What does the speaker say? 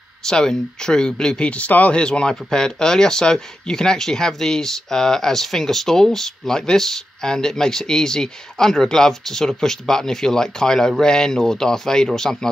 So in true Blue Peter style, here's one I prepared earlier. So you can actually have these as finger stalls like this, and it makes it easy under a glove to sort of push the button if you're like Kylo Ren or Darth Vader or something.